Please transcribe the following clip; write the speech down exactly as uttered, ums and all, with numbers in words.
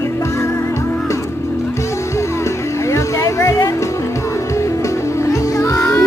Are you okay, Brayden?